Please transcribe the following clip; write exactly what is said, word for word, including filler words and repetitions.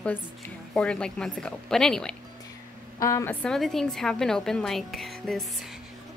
Was ordered like months ago. But anyway, um, some of the things have been open, like this.